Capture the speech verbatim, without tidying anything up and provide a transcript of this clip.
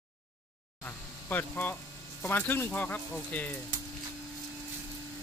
อ่ะเปิดพอประมาณครึ่งหนึ่งพอครับ โอเค